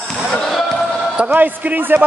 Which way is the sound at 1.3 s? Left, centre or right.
Right.